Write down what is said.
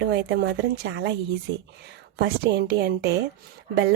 అయితే మాత్రం చాలా ఈజీ. ఫస్ట్ ఏంటి అంటే బెల్లం.